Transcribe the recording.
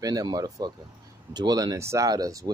In that motherfucker, dwelling inside us.